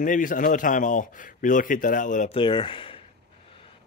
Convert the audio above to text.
Maybe another time I'll relocate that outlet up there.